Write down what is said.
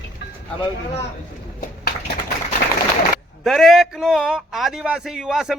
દરેકનો આદિવાસી યુવા.